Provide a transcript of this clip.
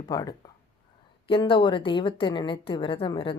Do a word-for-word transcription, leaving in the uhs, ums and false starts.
வழிபாடு. எந்த ஒரு தெய்வத்தை நினைத்து விரதம்.